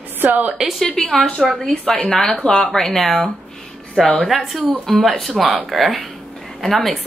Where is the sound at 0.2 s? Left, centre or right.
Right.